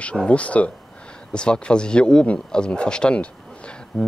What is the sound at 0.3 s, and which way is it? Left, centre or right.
Speech, left.